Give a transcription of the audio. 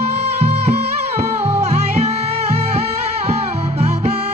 आया बाबा।